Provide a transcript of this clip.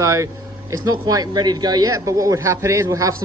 So it's not quite ready to go yet, but what would happen is we'll have some